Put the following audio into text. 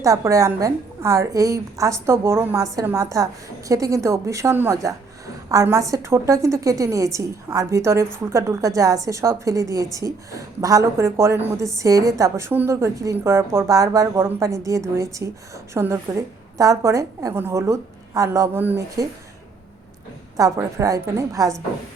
তারপরে আনবেন। আর এই আস্ত বড় মাছের মাথা খেতে কিন্তু ভীষণ মজা। আর মাছের ঠোঁটটা কিন্তু কেটে নিয়েছি, আর ভিতরে ফুলকা টুলকা যা আছে সব ফেলে দিয়েছি। ভালো করে কলের মধ্যে সেরে তারপর সুন্দর করে ক্লিন করার পর বারবার গরম পানি দিয়ে ধুয়েছি সুন্দর করে। তারপরে এখন হলুদ আর লবণ মেখে তারপরে ফ্রাই প্যানে ভাজবো।